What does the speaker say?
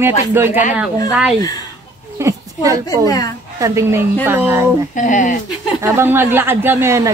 Metik doon ka na akong kay. Cellphone. Santing na ing pangan. Habang maglakad kami,